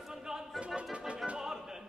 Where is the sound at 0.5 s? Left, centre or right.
Right.